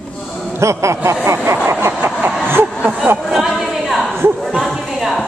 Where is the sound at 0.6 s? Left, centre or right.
Right.